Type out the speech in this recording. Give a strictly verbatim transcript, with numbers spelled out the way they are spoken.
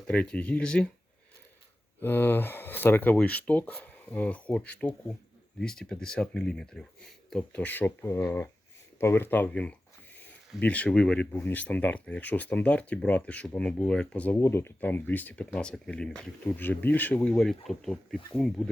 Третій гільзі. сороковий шток, е, ход штоку двісті п'ятдесят міліметрів. Тобто, щоб е, повертав він більше виворіт був, ніж стандартний. Якщо в стандарті брати, щоб воно було як по заводу, то там двісті п'ятнадцять міліметрів. Тут вже більше виворіт, тобто під кун буде.